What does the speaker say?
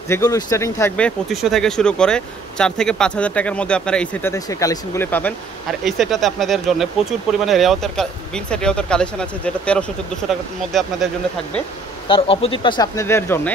যেগুলো স্টার্টিং থাকবে 2500 থেকে শুরু করে 4 থেকে 5 হাজার টাকার মধ্যে আপনারা এই সেটটাতে সেই কালেকশনগুলি পাবেন। আর এই সেটটাতে আপনাদের জন্য প্রচুর পরিমাণে রেওয়াতের বিনসেট রেওয়াতের কালেকশন আছে, যেটা 1300-1400 টাকার মধ্যে আপনাদের জন্য থাকবে। তার অপোজিট পাশে আপনাদের জন্য।